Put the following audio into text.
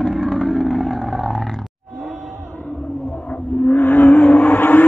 (no speech)